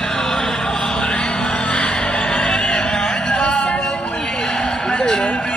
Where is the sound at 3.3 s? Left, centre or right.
Left.